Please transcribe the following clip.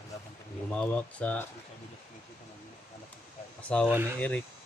Humawak sa asawa ni Eric.